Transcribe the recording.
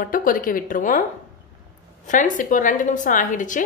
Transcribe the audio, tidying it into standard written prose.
மட்டும் கொதிக்க விட்டுருவோம். ஃப்ரெண்ட்ஸ், இப்போ 2 நிமிஷம் ஆகிடுச்சு.